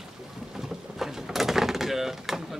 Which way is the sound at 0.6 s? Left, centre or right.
Centre.